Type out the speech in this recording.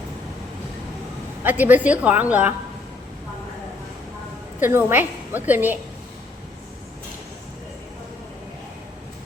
ป้าติ๋มไปซื้อของเหรอ สนุกไหมเมื่อคืนนี้?